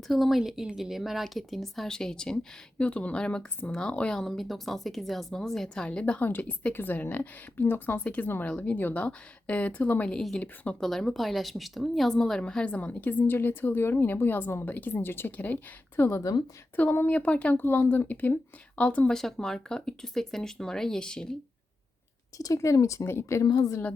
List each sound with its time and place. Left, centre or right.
0.1 s a woman's voice: centre
10.2 s speech: centre
10.4 s a woman's voice: centre
10.8 s a woman's voice: centre
17.6 s a woman's voice: left; by 21.3 s centre
22.4 s speech: left